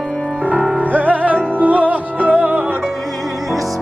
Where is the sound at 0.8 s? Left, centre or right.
Right.